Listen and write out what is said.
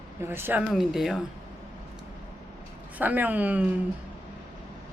이거 샤명인데요. 사명.